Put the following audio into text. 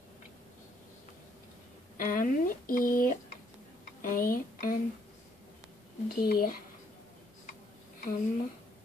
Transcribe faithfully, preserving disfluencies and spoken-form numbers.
M E A N D M.